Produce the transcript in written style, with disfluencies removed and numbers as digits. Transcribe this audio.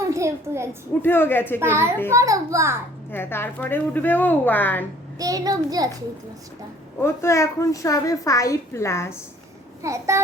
উঠে তো গেছি। উঠেও গেছে কেজিতে। তারপর 1। হ্যাঁ, তারপরে উঠবে ও 1। 10 অব্দি আছে এই ক্লাসটা। ও তো এখন সবে 5+। হ্যাঁ।